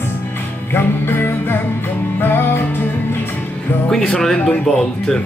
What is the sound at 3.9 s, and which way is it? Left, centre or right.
Music, centre.